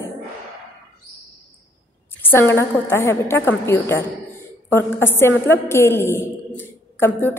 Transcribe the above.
संगणक होता है बेटा कंप्यूटर, और अस्य मतलब के लिए, कंप्यूटर।